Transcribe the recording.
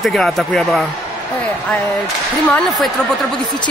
Integrata qui a Bra? Il primo anno fu troppo troppo difficile.